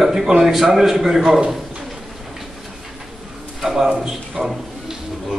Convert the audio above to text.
Κατοίκων Αλεξάνδρειας και περιχώρων. Ταμάρανος,